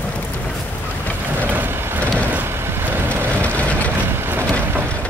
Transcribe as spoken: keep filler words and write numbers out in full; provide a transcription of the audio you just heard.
(no speech)